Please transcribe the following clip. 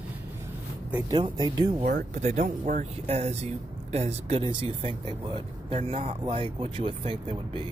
They do work, but they don't work as good as you think they would. They're not like what you would think they would be.